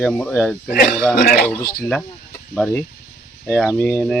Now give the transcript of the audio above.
Teliamura office টিলা বাড়ি। আমি এনে।